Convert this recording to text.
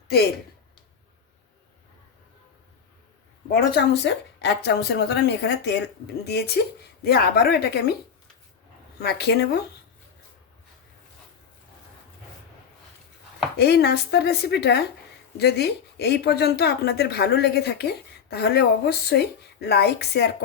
তেল। বড় চামচের এক চামচের মতন আমি এখানে তেল দিয়েছি। দিয়ে আবারও এটাকে আমি মাখিয়ে নেব। এই নাস্তার রেসিপিটা যদি এই পর্যন্ত আপনাদের ভালো লেগে থাকে তাহলে অবশ্যই লাইক, শেয়ার।